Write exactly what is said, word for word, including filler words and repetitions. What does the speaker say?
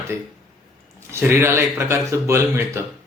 शरीराला एक प्रकारचं बल मिळतं.